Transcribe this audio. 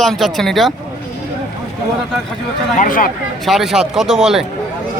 দাম চাচ্ছেন এটা? 7.5। কত বলে?